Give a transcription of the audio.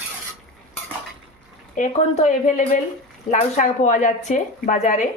এখন তো এভেলেবেল লাউ শাক পাওয়া যাচ্ছে বাজারে।